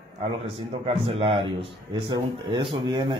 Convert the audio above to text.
A los recintos carcelarios. Eso viene.